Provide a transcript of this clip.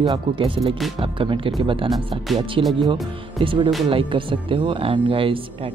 आपको कैसे लगी आप कमेंट करके बताना, साथ ही अच्छी लगी हो तो इस वीडियो को लाइक कर सकते हो। And guys.